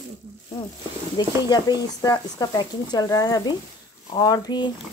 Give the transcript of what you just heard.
देखिए यहाँ पे इसका पैकिंग चल रहा है अभी, और भी।